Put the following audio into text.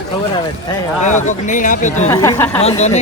ખબર આવે થાય. હવે કોઈક નહીં આપે તો વાંધો નહીં.